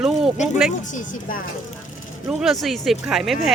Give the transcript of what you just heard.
ลูกเล็ก ลูก40 บาท ลูกละ40ขายไม่แพ